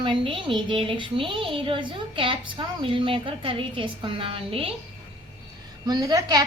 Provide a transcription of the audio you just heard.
అండి, మీ జయలక్ష్మి. ఈరోజు capsicum meal maker curry చేసుకుందామండి. ముందుగా.